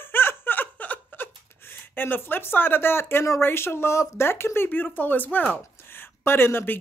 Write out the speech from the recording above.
And the flip side of that, interracial love, that can be beautiful as well. But in the